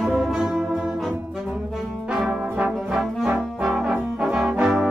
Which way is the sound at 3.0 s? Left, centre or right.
Centre.